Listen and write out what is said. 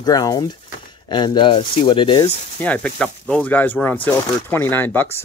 Ground and see what it is. Yeah, I picked up, those guys were on sale for 29 bucks.